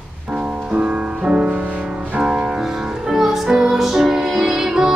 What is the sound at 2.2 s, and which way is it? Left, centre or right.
Music, centre.